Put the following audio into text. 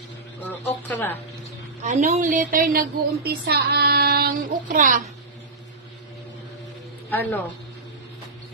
Okra. Anong letter nag-uumpisa ang okra? Ano?